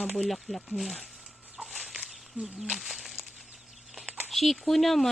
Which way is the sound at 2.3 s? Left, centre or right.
Right.